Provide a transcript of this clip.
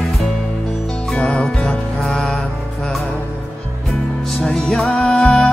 Kau takkan percaya.